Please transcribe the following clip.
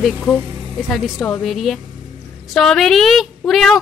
دیکھو، ایہہ ساڈی سٹرابیری ہے۔ سٹرابیری، اورے آؤ۔